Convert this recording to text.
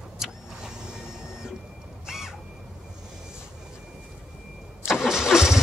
(no speech)